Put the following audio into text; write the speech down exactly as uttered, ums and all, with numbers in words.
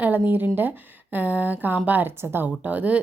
ഇളനീരിന്റെ കാമ്പ അരച്ചതാവും കേട്ടോ ഇത്.